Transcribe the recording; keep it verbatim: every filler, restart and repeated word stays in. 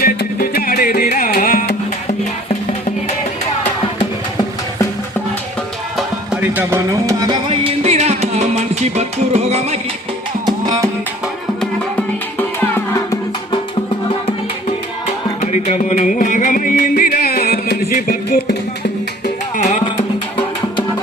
చెట్టు జాడేదిరా. హరితవనం ఆగమయ్యిందిరా, మనిషి బతుకు రోగమయ్యిందిరా. హరితవనం ఆగమయ్యిందిరా, మనిషి బతుకు.